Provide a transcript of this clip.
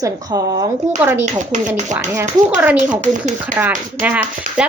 ส่วนของคู่กรณีของคุณกันดีกว่านะคะคู่กรณีของคุณคือใครนะคะและ